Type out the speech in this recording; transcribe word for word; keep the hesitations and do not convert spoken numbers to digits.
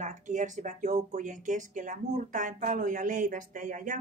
Kiersivät joukkojen keskellä murtaen paloja leivästä ja.